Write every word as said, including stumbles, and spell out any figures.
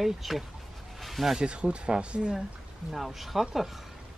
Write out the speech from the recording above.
Jeetje. Nou, het zit goed vast. Ja. Nou, schattig.